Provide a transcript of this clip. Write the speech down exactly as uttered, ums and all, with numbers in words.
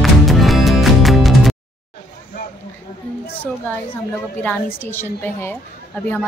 So guys, हम लोग अभी रानी स्टेशन पे है। अभी हमारा।